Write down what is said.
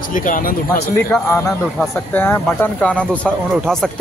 मछली का आनंद उठा सकते हैं, मटन का आनंद उठा सकते।